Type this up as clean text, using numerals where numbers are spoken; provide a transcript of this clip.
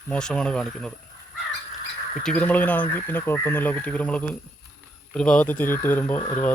മോശമാണ് കാണിക്കുന്നത്. കുറ്റിക്കുരുമുളകിനാണെങ്കിൽ പിന്നെ കുഴപ്പമൊന്നുമില്ല. കുറ്റിക്കുരുമുളക് ഒരു ഭാഗത്ത് തിരിയിട്ട് വരുമ്പോൾ ഒരു ഭാഗത്ത്.